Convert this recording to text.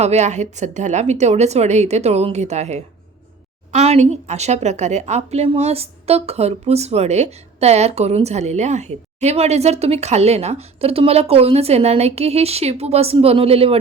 हवे आहेत सध्याला, मी तेवढेच वडे इथे तळून घेत आहे. आणि अशा प्रकारे आपले मस्त खरपूस वडे तयार करून झालेले आहेत. हे वडे जर तुम्ही खाल्ले ना तर तुम्हाला कळूनच येणार नाही की हे शेपूपासून बनवलेले वडे.